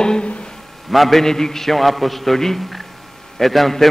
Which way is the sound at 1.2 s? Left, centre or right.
Centre.